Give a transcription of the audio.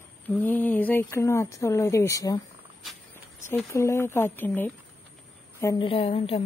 ഇനി ഈ സൈക്കിളിന് മാത്രമുള്ളൊരു വിഷയം, സൈക്കിളിൽ കാറ്റുണ്ട്, രണ്ട് ടയറും.